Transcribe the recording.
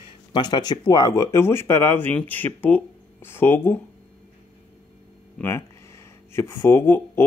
Mas tá tipo água. Eu vou esperar vir tipo fogo, né? Tipo fogo.